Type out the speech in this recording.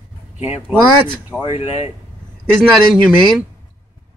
You can't flush your toilet. Isn't that inhumane?